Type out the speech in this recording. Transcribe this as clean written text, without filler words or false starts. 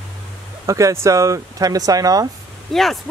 Okay, so time to sign off? Yes.